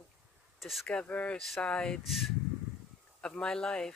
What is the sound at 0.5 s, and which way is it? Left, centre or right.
Speech, centre.